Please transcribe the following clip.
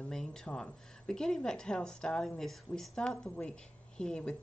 Meantime. But getting back to how I was starting this, we start the week here with